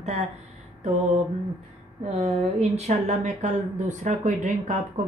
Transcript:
है। तो इंशाल्लाह मैं कल दूसरा कोई ड्रिंक आपको।